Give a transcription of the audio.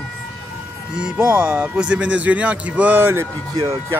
Puis bon, à cause des Vénézuéliens qui volent et puis qui